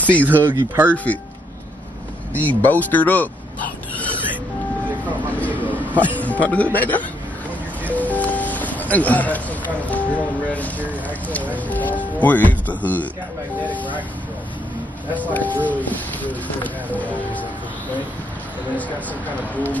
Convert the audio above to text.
Seats hug you perfect. These bolstered up. Pop the hood. Pop the hood back there. Where is the hood? It's got magnetic ride control. That's like really, really cool to have. And then it's got some kind of dual.